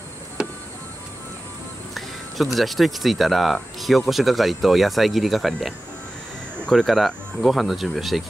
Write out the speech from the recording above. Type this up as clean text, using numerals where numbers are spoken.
ちょっとじゃあ一息ついたら、火起こし係と野菜切り係で、これからご飯の準備をしていき